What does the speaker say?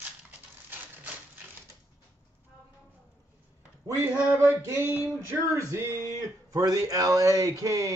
We don't sell them in cases. We have a game jersey for the LA Kings.